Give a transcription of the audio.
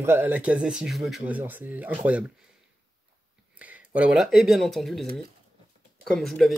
À la caser si je veux, tu vois, c'est incroyable. Voilà, voilà. Et bien entendu, les amis, comme je vous l'avais